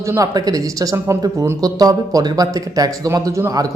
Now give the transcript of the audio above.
জন্য আপনাকে রেজিস্ট্রেশন ফর্মটি পূরণ করতে হবে। পরের বার থেকে ট্যাক্স জমার জন্য আর।